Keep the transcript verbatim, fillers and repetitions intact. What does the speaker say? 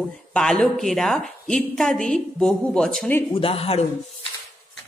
বালকেরা ইত্যাদি বহু বচনের উদাহরণ।